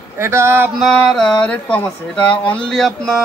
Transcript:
এটা আপনার রেট কম আছে, এটা অনলি আপনার।